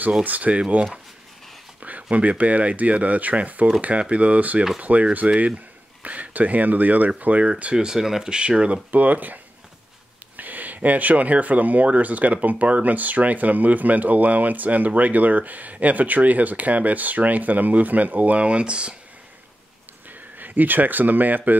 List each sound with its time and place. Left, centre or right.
0.2 s speech: right
7.7 s speech: centre
8.9 s speech: right
20.1 s speech: right